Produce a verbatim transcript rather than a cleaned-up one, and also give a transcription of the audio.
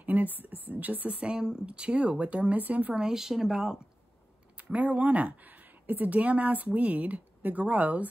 And it's just the same too with their misinformation about marijuana. It's a damn ass weed that grows.